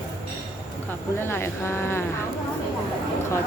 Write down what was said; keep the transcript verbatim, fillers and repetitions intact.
ขอบคุณหลายๆค่ะ ขอ